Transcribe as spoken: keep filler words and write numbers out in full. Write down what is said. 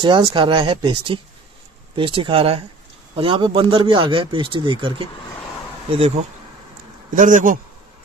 श्रेयांश खा रहा है पेस्ट्री, पेस्ट्री खा रहा है। और यहाँ पे बंदर भी आ गए पेस्ट्री देख करके। ये देखो, इधर देखो।